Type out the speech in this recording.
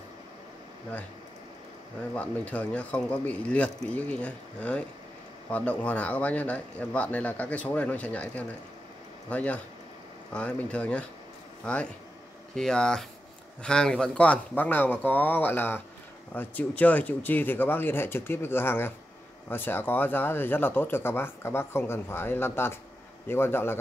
Đây. Đấy, vặn bình thường nhá, không có bị liệt bị cái gì nhá. Đấy, hoạt động hoàn hảo các bác nhé. Đấy, em vặn này là các cái số này nó sẽ nhảy theo này, thấy chưa? Đấy, bình thường nhá. Đấy, thì hàng thì vẫn còn, bác nào mà có gọi là chịu chơi chịu chi thì các bác liên hệ trực tiếp với cửa hàng em, và sẽ có giá rất là tốt cho các bác, các bác không cần phải lăn tăn. Chỉ quan trọng là.